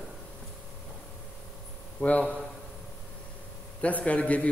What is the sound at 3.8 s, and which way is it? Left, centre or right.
Speech, left.